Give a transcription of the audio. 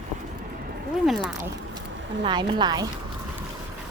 อุ้ยมันหลาย มันหลาย มันหลาย